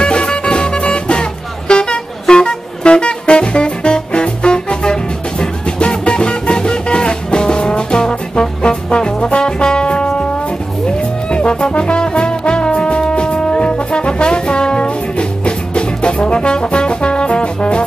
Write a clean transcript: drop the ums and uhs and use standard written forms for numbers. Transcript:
(no speech)